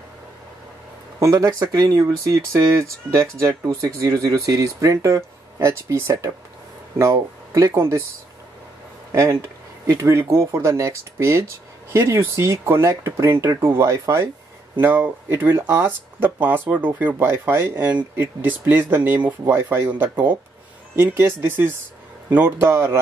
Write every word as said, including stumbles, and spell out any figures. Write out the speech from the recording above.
On the next screen you will see it says DeskJet two six zero zero series printer H P setup. Now click on this and it will go for the next page. Here you see connect printer to Wi-Fi. Now it will ask the password of your Wi-Fi and it displays the name of Wi-Fi on the top. In case this is not the